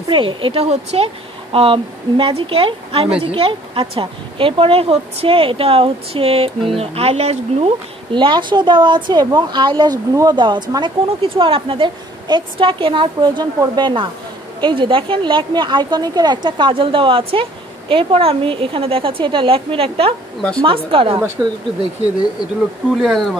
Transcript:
Spray, এটা হচ্ছে ম্যাজিকের, আই ম্যাজিকের। আচ্ছা, এরপরে হচ্ছে এটা হচ্ছে আইল্যাশ গ্লু, ল্যাশও দেওয়া আছে এবং আইল্যাশ গ্লুও দেওয়া আছে, মানে কোনো কিছু আর আপনাদের এক্সট্রা কেনার প্রয়োজন পড়বে না। এই যে দেখেন ল্যাকমি আইকনিকের একটা কাজল দেওয়া আছে। এরপর আমি এখানে দেখাচ্ছি এটা ল্যাকমের একটা মাস্কারা। মাস্কারা একটু দেখিয়ে দিই, এটা হলো 2 লেয়ারের।